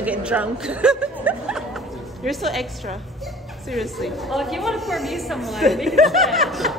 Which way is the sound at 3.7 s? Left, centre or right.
Centre.